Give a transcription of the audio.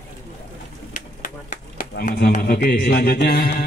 Selamat, selamat. Oke, selanjutnya.